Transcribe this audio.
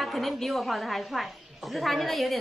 他肯定比我跑得还快，只是他现在有点。